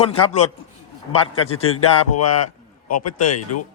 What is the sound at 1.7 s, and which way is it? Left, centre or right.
Speech, left.